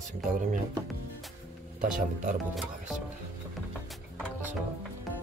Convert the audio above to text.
그러면 다시 한번 따라 보도록 하겠습니다. 그래서.